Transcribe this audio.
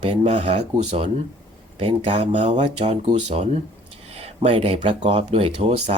เป็นมหากุศล เป็นกามาวจรกุศล ไม่ได้ประกอบด้วยโทสะ